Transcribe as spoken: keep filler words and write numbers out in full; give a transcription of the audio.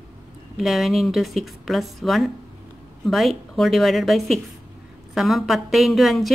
Eleven into six plus one by whole divided by six സമം പത്ത് into അഞ്ച്.